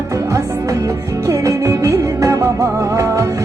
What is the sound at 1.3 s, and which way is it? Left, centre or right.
Music, right.